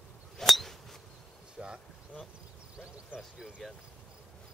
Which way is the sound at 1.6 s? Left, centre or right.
Centre.